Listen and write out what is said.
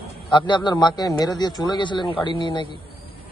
আপনি আপনার মাকে মেরে দিয়ে চলে গেছিলেন গাড়ি নিয়ে নাকি?